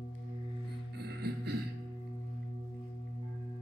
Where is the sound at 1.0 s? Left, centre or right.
Right.